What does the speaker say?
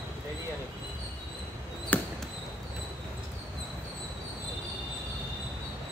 Devi.